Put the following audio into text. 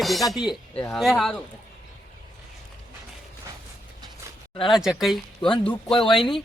ભેગા થઈએ. એ હારું. એ હારું. રાણા ચકઈ, તોન દુઃખ કોઈ હોય નહીં.